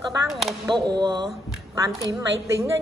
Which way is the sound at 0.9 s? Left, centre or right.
Centre.